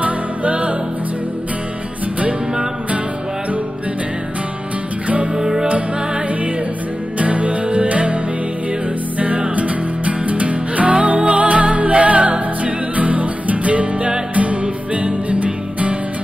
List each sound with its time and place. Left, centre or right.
0.0 s music: right
5.0 s music: right
5.3 s music: right
7.2 s music: right
9.2 s music: right